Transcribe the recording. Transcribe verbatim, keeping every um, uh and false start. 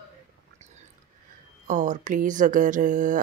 और प्लीज़ अगर।